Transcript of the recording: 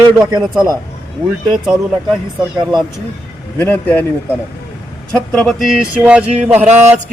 डोक्यानं चला, उलट चालू नका, ही सरकारला आमची विनंती आहे. निमित्तानं छत्रपती शिवाजी महाराज.